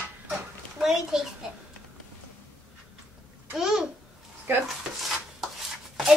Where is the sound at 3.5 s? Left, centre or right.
Centre.